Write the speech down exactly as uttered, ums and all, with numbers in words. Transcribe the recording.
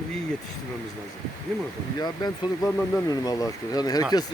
İyi yetiştirmemiz lazım. Değil mi Murat abi? Ya ben çocuklarımdan memnunum Allah'a şükür. Yani herkes.